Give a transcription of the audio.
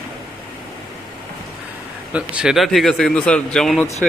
সেটা ঠিক আছে, কিন্তু স্যার যেমন হচ্ছে।